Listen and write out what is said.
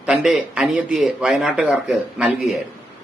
തന്റെ അനിയത്തിയെ വയനാട്ടുകാർക്ക് നൽകുകയായിരുന്നു.